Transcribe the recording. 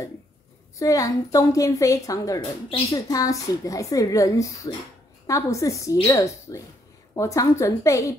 虽然冬天非常的冷，但是他洗的还是冷水，他不是洗热水。我常准备一。